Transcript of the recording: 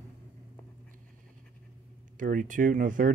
32, no 30.